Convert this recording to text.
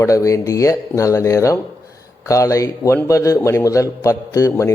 வேண்டிய நல்ல நேரம் காலை 9 மணி முதல் 10 மணி.